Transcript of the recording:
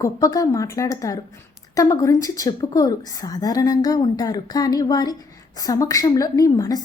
గొప్పగా మాట్లాడతారు, తమ గురించి చెప్పుకోరు, సాధారణంగా ఉంటారు. కానీ వారి సమక్షంలో నీ మనసు.